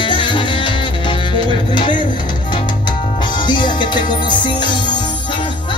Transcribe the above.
Como el primer día que te conocí.